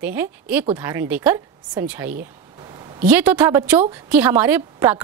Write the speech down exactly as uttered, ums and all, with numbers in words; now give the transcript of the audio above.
हैं, एक उदाहरण देकर समझाइए। ये तो था बच्चों कि हमारे प्राकृतिक।